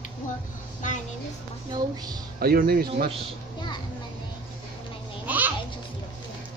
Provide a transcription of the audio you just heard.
Well, my name is Mata. No. Your name is Mata. Yeah, and my name is Angel.